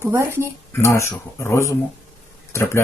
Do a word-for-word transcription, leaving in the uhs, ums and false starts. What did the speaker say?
Поверхні нашого розуму.